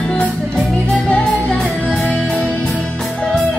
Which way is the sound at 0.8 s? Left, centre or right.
Left.